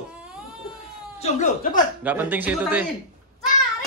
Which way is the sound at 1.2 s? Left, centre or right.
Left.